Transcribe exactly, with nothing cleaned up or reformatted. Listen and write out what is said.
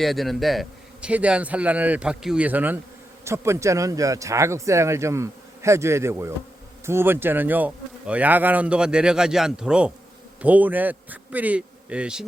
해야 되는데 최대한 산란을 받기 위해서는 첫 번째는 자극사양을 좀 해줘야 되고요. 두 번째는요, 어, 야간 온도가 내려가지 않도록 보온에 특별히 신.